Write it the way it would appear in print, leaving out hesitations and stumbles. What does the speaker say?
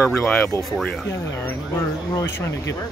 Reliable for you. Yeah, they are, and we're always trying to get